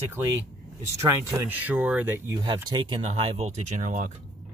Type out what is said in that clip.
Basically, it's trying to ensure that you have taken the high voltage interlock.